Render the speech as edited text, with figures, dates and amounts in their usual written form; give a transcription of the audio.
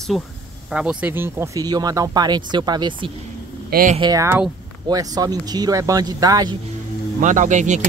Pra você vir conferir ou mandar um parente seu pra ver se é real ou é só mentira ou é bandidagem. Manda alguém vir aqui.